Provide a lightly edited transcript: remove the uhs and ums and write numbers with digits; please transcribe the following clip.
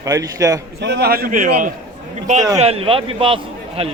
Hayırlı işler. Bir tane Halil Bey var. Bir Balcı Halil var, bir Balsız Halil.